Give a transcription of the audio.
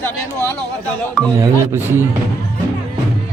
અને હવે પછી.